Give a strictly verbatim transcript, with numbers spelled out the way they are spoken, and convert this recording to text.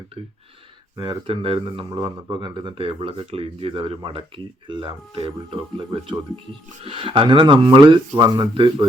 നേരത്തെ ഉണ്ടായിരുന്ന, നമ്മൾ വന്നപ്പോൾ കണ്ടിരുന്ന ടേബിളൊക്കെ ക്ലീൻ ചെയ്ത് അവർ മടക്കി എല്ലാം ടേബിൾ ടോപ്പിലൊക്കെ വെച്ച് ഒതുക്കി. അങ്ങനെ നമ്മൾ വന്നിട്ട്.